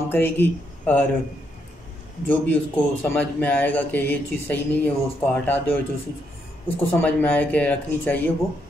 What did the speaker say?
करेगी और जो भी उसको समझ में आएगा कि ये चीज़ सही नहीं है वो उसको हटा दे, और जो उसको समझ में आए कि रखनी चाहिए वो।